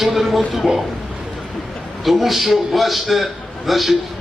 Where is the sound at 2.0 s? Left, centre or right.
Centre.